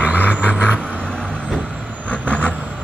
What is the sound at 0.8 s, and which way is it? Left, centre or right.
Vehicle, centre.